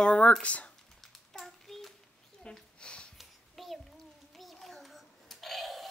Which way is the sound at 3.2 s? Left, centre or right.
Centre.